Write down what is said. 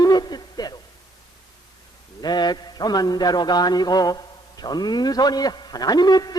뜻대로, 내 교만대로가 아니고 겸손히 하나님의